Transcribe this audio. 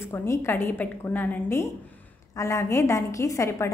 తీసుకొని కడిగి పెట్టుకున్నానండి. అలాగే దానికి సరిపడా